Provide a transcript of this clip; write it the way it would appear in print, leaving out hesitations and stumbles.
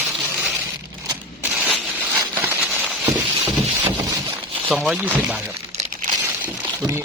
220 บาทครับ ตัวนี้